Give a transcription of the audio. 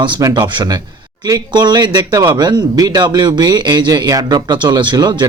announcement অপশনে click করলেই দেখতে পাবেন বিডব্লিউবি এই যে এয়ারড্রপটা চলেছিল,